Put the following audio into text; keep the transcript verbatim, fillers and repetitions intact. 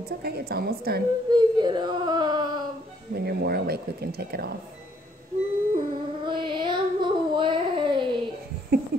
It's okay, it's almost done. Take it off. When you're more awake, we can take it off. I am awake.